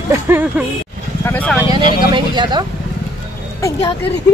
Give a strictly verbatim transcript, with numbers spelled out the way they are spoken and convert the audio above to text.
हमें सानिया ने रिकमेंड किया था। क्या कर रही?